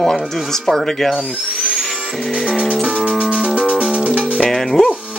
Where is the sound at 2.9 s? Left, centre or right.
Right.